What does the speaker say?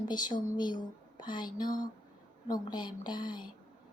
ไปชมวิวภายนอกโรงแรมได้